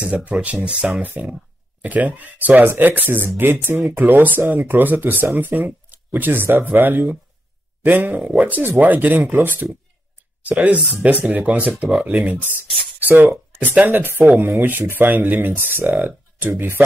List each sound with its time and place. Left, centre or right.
0.0 s speech: right
10.4 s speech: right